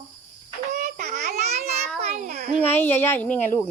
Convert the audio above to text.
แม่จ๋าแล้วไปไหน นี่ไงยาย่าอยู่นี่ไงลูก